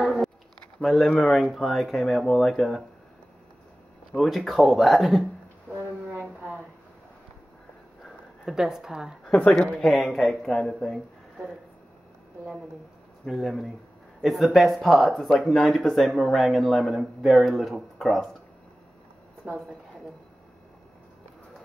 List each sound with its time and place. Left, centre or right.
0.0 s a sound: centre
0.8 s speech: centre
4.1 s speech: centre
5.7 s brass instrument: right
8.5 s a woman's voice: centre
9.2 s a woman's voice: left
9.9 s speech: centre
13.2 s speech: centre